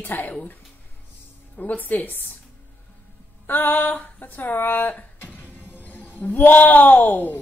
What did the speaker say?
Detailed. What's this? Oh, that's alright. Whoa!